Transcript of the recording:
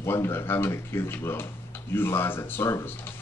Wonder how many kids will utilize that service.